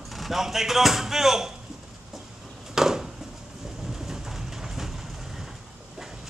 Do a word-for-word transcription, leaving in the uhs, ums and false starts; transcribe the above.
Now I'm taking off your bill.